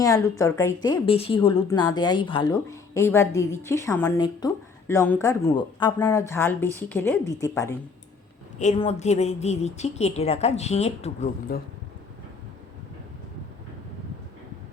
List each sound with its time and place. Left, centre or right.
0.0 s a woman's voice: centre
8.5 s a woman's voice: left